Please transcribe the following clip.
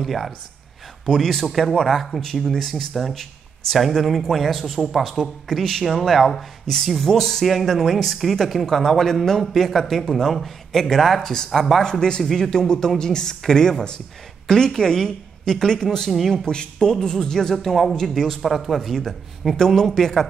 Familiares. Por isso eu quero orar contigo nesse instante. Se ainda não me conhece, eu sou o pastor Cristiano Leal. E se você ainda não é inscrito aqui no canal, olha, não perca tempo não. É grátis. Abaixo desse vídeo tem um botão de inscreva-se. Clique aí e clique no sininho, pois todos os dias eu tenho algo de Deus para a tua vida. Então não perca